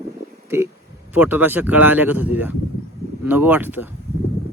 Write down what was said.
ते पोटात अशा कळा आल्यागत होती त्या, नको वाटतं.